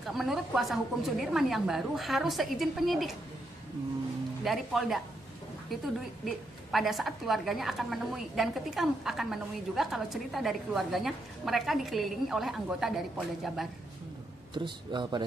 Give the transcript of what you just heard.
Menurut kuasa hukum Sudirman yang baru harus seizin penyidik dari Polda. Itu pada saat keluarganya akan menemui, dan ketika akan menemui juga kalau cerita dari keluarganya, mereka dikelilingi oleh anggota dari Polda Jabar. Terus pada